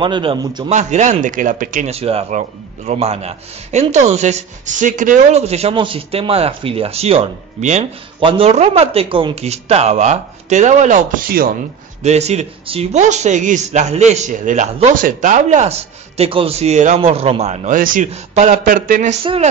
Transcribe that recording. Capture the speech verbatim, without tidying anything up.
Era mucho más grande que la pequeña ciudad ro- romana. Entonces se creó lo que se llama un sistema de afiliación. Bien, cuando Roma te conquistaba, te daba la opción de decir, si vos seguís las leyes de las doce tablas, te consideramos romano. Es decir, para pertenecer a la